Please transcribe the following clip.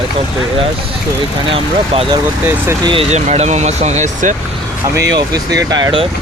তো এখানে আমরা বাজার করতে এসেছি। এই যে ম্যাডাম আমার সঙ্গে এসছে। আমি এই অফিস থেকে টায়ার্ড হয়ে।